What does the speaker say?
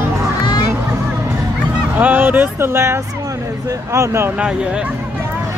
Oh, this the last one, is it? Oh, no, not yet.